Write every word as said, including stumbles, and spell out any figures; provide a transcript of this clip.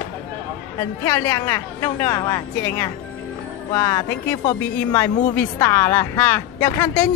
很漂亮啊，弄的哇，正啊！哇，Thank you for being my movie star 啦哈，要看电。